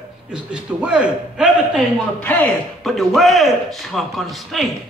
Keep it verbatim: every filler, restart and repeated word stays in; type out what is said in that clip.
It's, it's the word. Everything gonna pass, but the word's gonna stand.